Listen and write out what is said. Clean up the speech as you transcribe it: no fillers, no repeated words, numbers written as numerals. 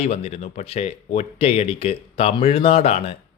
വന്നിരുന്നു. പക്ഷേ ഒറ്റയടിക്ക് തമിഴ്നാടാണ്.